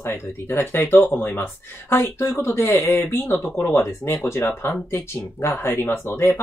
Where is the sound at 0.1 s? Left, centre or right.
Left.